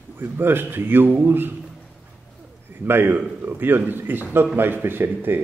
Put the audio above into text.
We must use, in my opinion, it's not my specialty.